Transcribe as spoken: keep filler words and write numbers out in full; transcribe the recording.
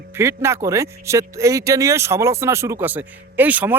Fit না করে সে এইটা নিয়ে সমালোচনা শুরু করছে। এই সমালোচনা।